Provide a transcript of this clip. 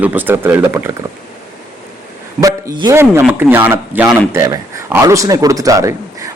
புஸ்தகத்தில் எழுதப்பட்டிருக்கிறது. பட் ஏன் நமக்கு ஞானம் தேவை? ஆலோசனை கொடுத்துட்டாரு.